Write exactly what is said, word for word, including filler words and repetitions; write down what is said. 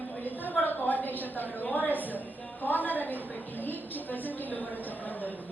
వీళ్ళిద్దరు కూడా కోఆర్డినేషన్ అక్కడ ఓఆర్ఎస్ కార్నర్ అనేది పెట్టి ఈచ్ ఫెసిలిటీలో కూడా చెప్పడం జరుగుతుంది.